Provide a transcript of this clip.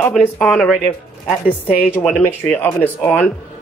Oven is on already at this stage. You want to make sure your oven is on.